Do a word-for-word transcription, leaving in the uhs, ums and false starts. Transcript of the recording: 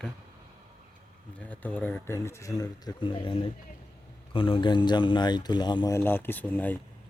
এত বড় একটা ট্রেন স্টেশনের ভিতরে কোনো ইয়ে নেই, কোনো গ্যাঞ্জাম নাই, ধুলা ময়লা কিছু নাই।